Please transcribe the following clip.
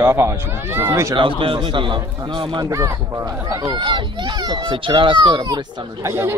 Era facile. Invece l'autunno sta là. No, ma non ti preoccupare. Oh. Se c'era la squadra pure stanno ci.